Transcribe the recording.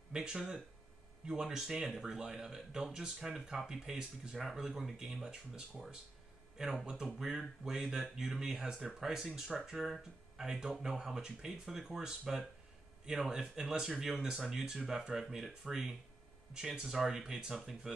Make sure that you understand every line of it. Don't just kind of copy paste because you're not really going to gain much from this course. You know, with the weird way that Udemy has their pricing structure, I don't know how much you paid for the course, but you know, unless you're viewing this on YouTube after I've made it free, chances are you paid something for